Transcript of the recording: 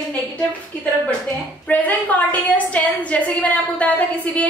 Negative की तरफ बढ़ते हैं। Present continuous tense, जैसे कि मैंने आपको बताया था, किसी भी